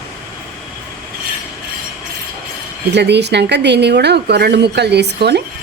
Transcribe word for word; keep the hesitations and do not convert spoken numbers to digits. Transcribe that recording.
ఇట్లా తీసినాక దీన్ని కూడా ఒక రెండు ముక్కలు చేసుకొని.